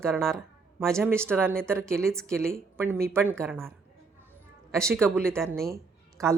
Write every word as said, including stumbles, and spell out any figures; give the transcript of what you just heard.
करणार. माझ्या मिस्टरांनी तर केलीच केली, पण मी पण करणार, अशी कबुली त्यांनी काल.